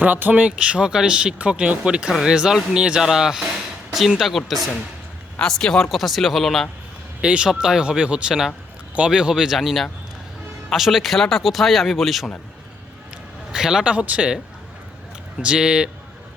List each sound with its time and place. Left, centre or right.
0.0 s speech: right
0.4 s speech: centre
5.4 s speech: centre
5.9 s speech: centre
7.2 s speech: centre
9.6 s speech: centre
13.5 s speech: centre
13.8 s speech: right
15.4 s speech: centre